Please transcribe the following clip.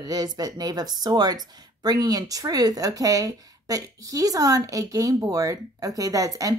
It is, but Knave of Swords, bringing in truth, okay? But he's on a game board, okay, that's